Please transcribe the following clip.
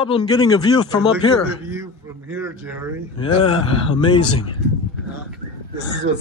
Problem getting a view from up here. Look at the view from here, Jerry. Yeah, amazing. This is what